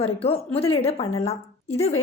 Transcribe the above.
வரைக்கும் முதலீடு பண்ணலாம். இதுவே.